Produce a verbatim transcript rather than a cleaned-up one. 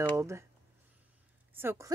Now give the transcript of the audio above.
So